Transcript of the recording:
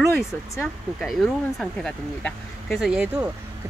있었죠. 그러니까 이런 상태가 됩니다. 그래서 얘도.